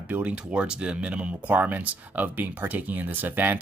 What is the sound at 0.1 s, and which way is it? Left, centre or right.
Speech, right.